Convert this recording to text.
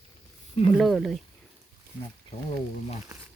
เบลอเลย หนัก2 โลมา